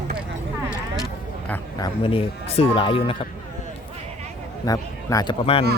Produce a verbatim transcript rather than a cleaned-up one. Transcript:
อ่ะนะครับมื้อนี้ซื้อหลายอยู่นะครับ นะครับ น่าจะประมาณ